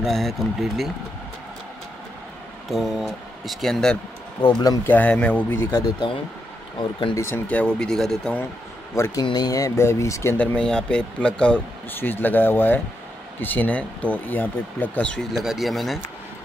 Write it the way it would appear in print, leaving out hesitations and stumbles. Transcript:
रहा है कम्प्लीटली। तो इसके अंदर प्रॉब्लम क्या है मैं वो भी दिखा देता हूँ और कंडीशन क्या है वो भी दिखा देता हूँ। वर्किंग नहीं है अभी इसके अंदर। मैं यहाँ पे प्लग का स्विच लगाया हुआ है किसी ने, तो यहाँ पे प्लग का स्विच लगा दिया मैंने।